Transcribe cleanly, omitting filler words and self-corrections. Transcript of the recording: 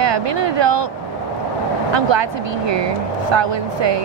Yeah, being an adult, I'm glad to be here. So I wouldn't say.